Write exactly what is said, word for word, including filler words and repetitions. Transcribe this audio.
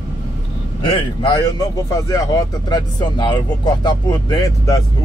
Ei, mas eu não vou fazer a rota tradicional, eu vou cortar por dentro das ruas.